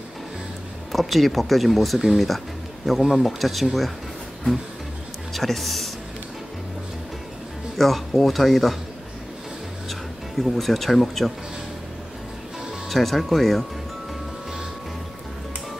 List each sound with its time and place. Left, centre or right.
0.9 s speech: centre
5.3 s speech: centre
7.7 s speech: centre
9.8 s speech: centre
12.9 s speech: centre